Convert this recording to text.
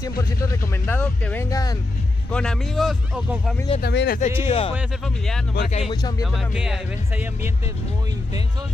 100% recomendado que vengan con amigos o con familia también, está chido. Puede ser familiar, nomás porque hay mucho ambiente familiar. Que a veces hay ambientes muy intensos.